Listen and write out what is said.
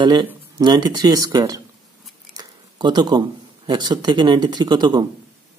তাহলে 93 স্কোয়ার কত কম? 100 থেকে 93 কত কম?